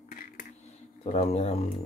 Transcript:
Itu ram-ram.